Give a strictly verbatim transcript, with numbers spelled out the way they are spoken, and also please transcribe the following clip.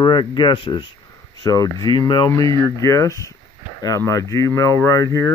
Correct guesses. So Gmail me your guess at my Gmail right here.